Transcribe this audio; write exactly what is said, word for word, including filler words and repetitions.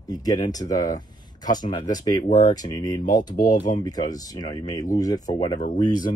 You get into the custom that this bait works and you need multiple of them because, you know, you may lose it for whatever reason.